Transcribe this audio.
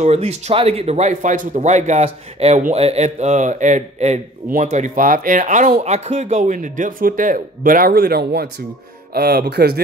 Or at least try to get the right fights with the right guys at 135. And I could go into depth with that, but I really don't want to, because